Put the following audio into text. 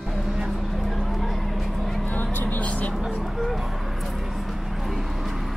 No oczywiście.